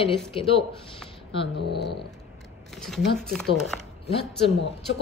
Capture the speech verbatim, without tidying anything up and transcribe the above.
ですけど、あのちょっとナッツとナッツもチョコ。